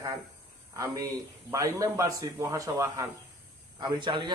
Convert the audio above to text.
আমি by membership মহাসভাহান আমি চালিয়ে।